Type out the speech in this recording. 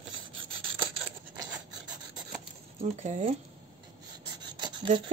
Okay. The